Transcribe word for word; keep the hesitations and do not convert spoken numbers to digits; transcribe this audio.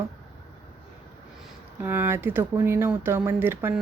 तिथं कोणी नव्हतं, मंदिर पण.